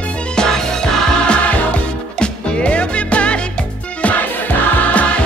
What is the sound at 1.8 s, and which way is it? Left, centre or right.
Music, left.